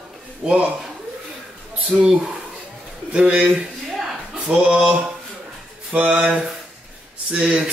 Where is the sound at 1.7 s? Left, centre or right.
Right.